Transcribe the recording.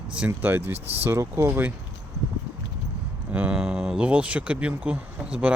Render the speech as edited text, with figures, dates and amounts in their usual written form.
Сінтай 240. Ловол ще кабінку збирає.